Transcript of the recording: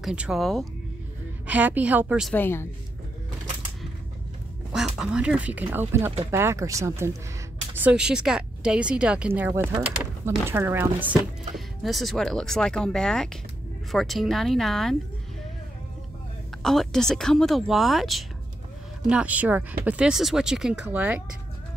Control. Happy Helpers Van. Wow, I wonder if you can open up the back or something. So she's got Daisy Duck in there with her. Let me turn around and see. This is what it looks like on back. $14.99. Oh, does it come with a watch? I'm not sure. But this is what you can collect.